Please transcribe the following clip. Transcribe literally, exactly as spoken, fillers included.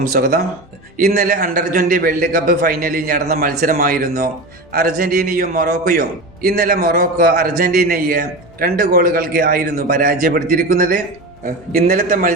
സ്വാഗതം. ഇന്നലെ under twenty world cup ഫൈനലിൽ നടന്ന മത്സരമായിരുന്നു അർജന്റീനയും മൊറോക്കോയും. ഇന്നലെ മൊറോക്കോ അർജന്റീനയെ രണ്ട് ഗോളുകൾക്ക് ആയിരുന്നു പരാജയപ്പെടുത്തിയിരിക്കുന്നത്. ഇന്നലത്തെ.